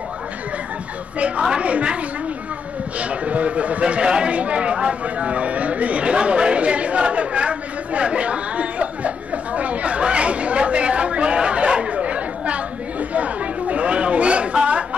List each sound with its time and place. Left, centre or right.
1.6 s a man's voice: right
3.0 s a man's voice: right
4.0 s speech: right
4.3 s a sound: right
13.1 s chatter: right